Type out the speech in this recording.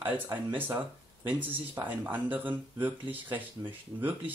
Als ein Messer, wenn sie sich bei einem anderen wirklich rächen möchten. Wirklich.